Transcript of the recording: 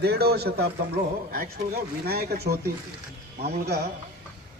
17వ శతాబ్దంలో యాక్చువల్గా వినాయక చవితి మామూలుగా.